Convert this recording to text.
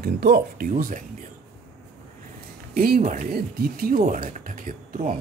কিন্তু অবটিউজ অ্যাঙ্গেল। এইবারে দ্বিতীয় আর একটা ক্ষেত্র।